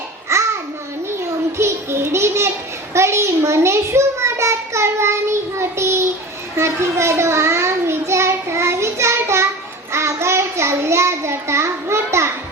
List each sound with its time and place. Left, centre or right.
0.3 s babbling: right
1.5 s a child's voice: right
9.9 s child singing: right